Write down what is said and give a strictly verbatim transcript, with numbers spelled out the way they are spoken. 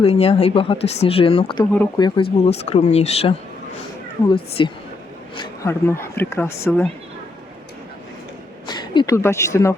І багато сніжинок. Того року якось було скромніше. Молодці. Гарно прикрасили. І тут, бачите,